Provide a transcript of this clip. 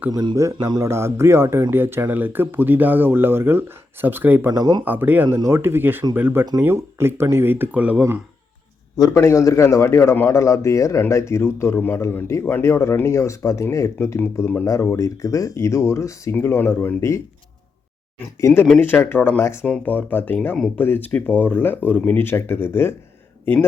முன்பு நம்மளோட agri auto India சேனலுக்கு புதிதாக உள்ளவர்கள் சப்ஸ்கிரைப் பண்ணவும், அப்படியே அந்த நோட்டிஃபிகேஷன் பெல் பட்டனையும் கிளிக் பண்ணி வைத்துக்கொள்ளவும். விற்பனைக்கு வந்திருக்க அந்த வண்டியோட model of the year 2021 model வண்டி. வண்டியோட ரன்னிங் ஹவர்ஸ் பார்த்தீங்கன்னா 830 மணி நேரம் ஓடி இருக்குது. இது ஒரு சிங்கிள் ஓனர் வண்டி. இந்த மினி டிராக்டரோட மேக்ஸிமம் பவர் பார்த்தீங்கன்னா 30 HP பவரில் ஒரு மினி டிராக்டர் இது. இந்த